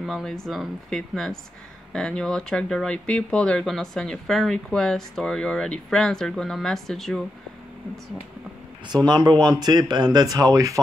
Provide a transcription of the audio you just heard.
Minimalism, fitness, and you'll attract the right people. They're gonna send you friend request, or you're already friends, they're gonna message you. And so on. So number one tip, and that's how we